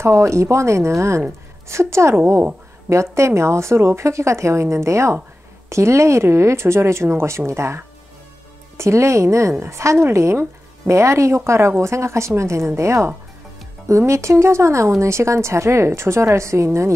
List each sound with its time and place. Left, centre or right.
0.0 s a woman's voice: right